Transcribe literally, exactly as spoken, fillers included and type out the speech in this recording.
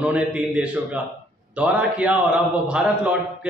उन्होंने तीन देशों का दौरा किया और अब वो भारत लौट।